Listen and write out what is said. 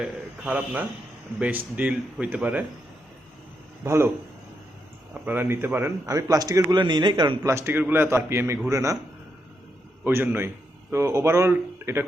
খারাপ না, best deal হইতে পারে, ভালো, আপনারা নিতে পারেন। আমি প্লাস্টিকেরগুলো নিই নাই, কারণ প্লাস্টিকেরগুলো এত আরপিএমে ঘুরে না, ওই জন্যই। তো ওভারঅল এটা।